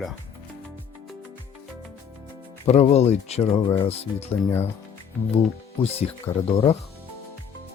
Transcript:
Провели чергове освітлення в усіх коридорах.